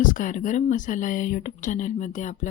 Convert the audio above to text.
नमस्कार, गरम मसाला या यूट्यूब चॅनलमध्ये आपलं.